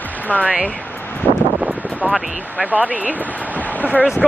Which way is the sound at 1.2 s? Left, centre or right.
Left.